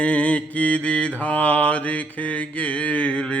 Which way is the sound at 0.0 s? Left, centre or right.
Left.